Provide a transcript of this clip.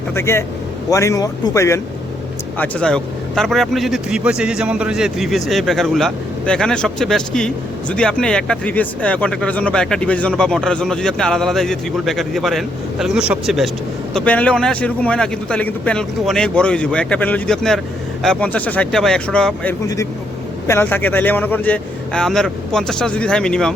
একটা থেকে 1 ইন 2 পাইবেন। আচ্ছা, যাই হোক, তারপরে আপনি যদি থ্রি ফেজ, এই যে যেমন ধরেন যে থ্রি ফেজ এই ব্রেকারগুলা, তো এখানে সবচেয়ে বেস্ট কি, যদি আপনি একটা থ্রি ফেজ কন্ট্রাক্টরের জন্য বা একটা ডিভাইসের জন্য বা মোটরের জন্য যদি আপনি আলাদা আলাদা এই যে থ্রি পোল ব্রেকার দিতে পারেন, তাহলে কিন্তু সবচেয়ে বেস্ট। তো প্যানেলে অনায়াস এরকম হয় না কিন্তু, তাহলে কিন্তু প্যানেল কিন্তু অনেক বড় হয়ে যাবে। একটা প্যানেলে যদি আপনার 50টা, 60টা বা 100টা এরকম যদি প্যানেল থাকে, তাহলে মনে করেন যে আপনার 50টা যদি থাকে মিনিমাম।